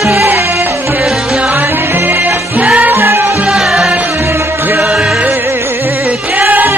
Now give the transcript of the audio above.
يا ريت.